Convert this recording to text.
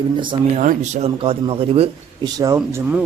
സമയമാണ്. ഇൻഷാ നമുക്ക് ആദ്യം മഗ്രിബ് ഇശാവും ജമ്മു.